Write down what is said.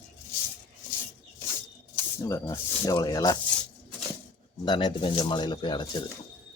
பாருங்க எவ்வளோ இலை இந்த நேற்று பெஞ்ச மழையில் போய் அடைச்சது.